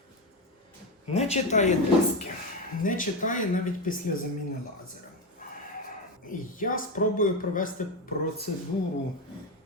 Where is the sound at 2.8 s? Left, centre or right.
Left.